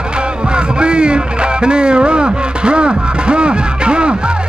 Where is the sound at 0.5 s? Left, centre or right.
Right.